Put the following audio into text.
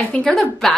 I think are the best.